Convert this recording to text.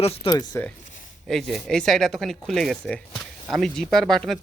হয়েছে। এই যে এই সাইড এতখানি খুলে গেছে। আমি জিপার বাটনে।